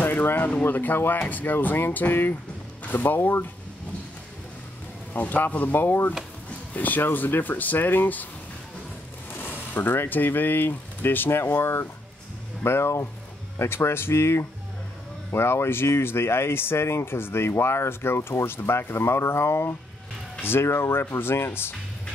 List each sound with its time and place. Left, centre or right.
0.0 s a sound: left
0.7 s speech: left
5.1 s speech: left
9.3 s speech: left